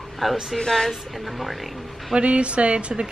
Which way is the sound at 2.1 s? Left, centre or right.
Right.